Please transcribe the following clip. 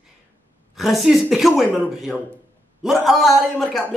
Khasiis dhaka weyn baan u bixiya anugu mar allaaliya markaa.